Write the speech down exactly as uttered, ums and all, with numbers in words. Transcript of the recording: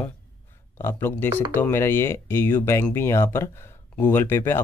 तो आप लोग देख सकते हो मेरा ये ए you bank भी यहाँ पर गूगल पे पे।